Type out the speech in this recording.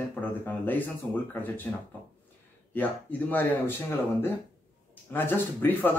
பண்ணுறதுக்கான லைசன்ஸ் உங்களுக்கு கிடச்சிருச்சுன்னு அர்த்தம். யா, இது மாதிரியான விஷயங்களை வந்து நான் ஜஸ்ட் ப்ரீஃபாக தான்.